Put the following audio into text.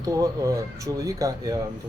Того чоловіка.